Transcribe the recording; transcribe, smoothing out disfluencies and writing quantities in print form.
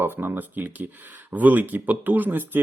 На настільки великій потужності.